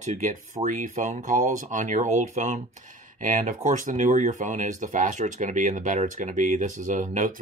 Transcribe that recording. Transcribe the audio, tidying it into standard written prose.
To get free phone calls on your old phone. And of course, the newer your phone is, the faster it's going to be and the better it's going to be. This is a Note